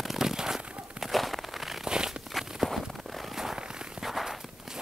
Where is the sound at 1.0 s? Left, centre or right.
Centre.